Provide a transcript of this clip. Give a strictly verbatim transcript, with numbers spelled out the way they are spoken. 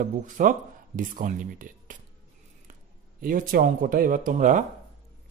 Books of Discon Limited. এই হচ্ছে অঙ্কটা। এবার তোমরা।